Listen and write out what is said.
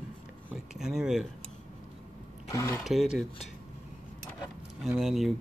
like anywhere. You can rotate it, and then you